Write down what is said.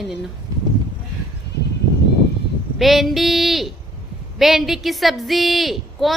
भेंडी, भेंडी की सब्जी. कोण?